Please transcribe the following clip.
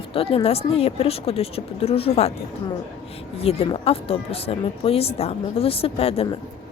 Авто для нас не є перешкодою, щоб подорожувати, тому їдемо автобусами, поїздами, велосипедами.